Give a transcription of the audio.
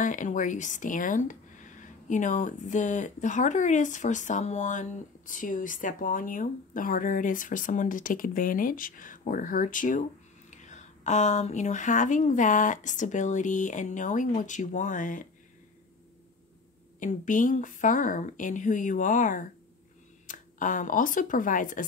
And where you stand. You know, the harder it is for someone to step on you, the harder it is for someone to take advantage or to hurt you. You know, having that stability and knowing what you want and being firm in who you are also provides a